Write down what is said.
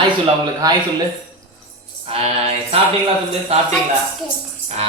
Hi சொல்லு அவங்களுக்கு, hi சொல்லு. சாப்பிட்டீங்களா சொல்லு, சாப்பிட்டீங்களா?